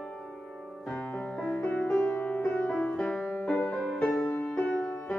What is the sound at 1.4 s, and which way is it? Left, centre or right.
Music, left.